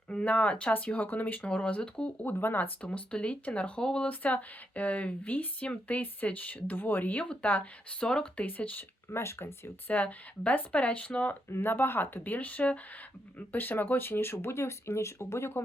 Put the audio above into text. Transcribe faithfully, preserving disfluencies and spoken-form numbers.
На час його економічного розвитку у дванадцятому столітті нараховувалося вісім тисяч дворів та сорок тисяч мешканців. Це, безперечно, набагато більше, пише Магочі, ніж у будь- ніж у будь-якому.